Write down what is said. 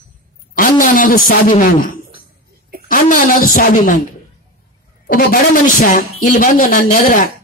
ಅನ್ನ ಅನ್ನೋದು ಸ್ವಾಭಿಮಾನ, ಅನ್ನ ಅನ್ನೋದು ಸ್ವಾಭಿಮಾನ. ಒಬ್ಬ ಬಡ ಮನುಷ್ಯ ಇಲ್ಲಿ ಬಂದು ನನ್ನ ಎದುರ.